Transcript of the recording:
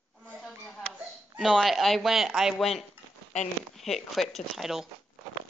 I'm on top of a house. No, I went and hit quit to title.